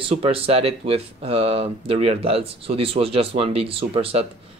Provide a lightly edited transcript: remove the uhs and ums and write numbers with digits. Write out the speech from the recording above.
Superset it with the rear delts. So this was just one big superset.